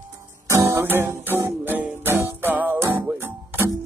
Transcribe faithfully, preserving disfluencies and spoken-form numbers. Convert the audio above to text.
I'm heading for the land that's far away.